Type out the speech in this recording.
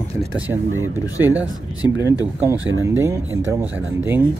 En la estación de Bruselas, simplemente buscamos el andén, entramos al andén.